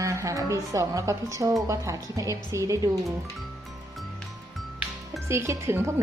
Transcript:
หาบีสองแล้วก็พี่โชคก็ถ่ายคลิปให้ FC ได้ดู FC คิดถึงพวกหนู